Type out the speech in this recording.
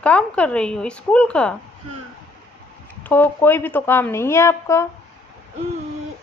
काम कर रही हो स्कूल का? हाँ। तो कोई भी तो काम नहीं है आपका।